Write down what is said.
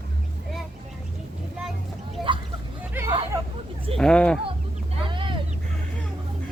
Ha.